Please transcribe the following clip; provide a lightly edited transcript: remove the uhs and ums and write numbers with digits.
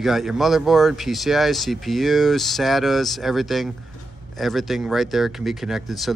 You got your motherboard, PCI, CPU, SATAs, everything right there can be connected. So